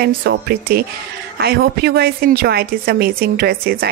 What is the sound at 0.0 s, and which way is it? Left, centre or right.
A woman's voice, right.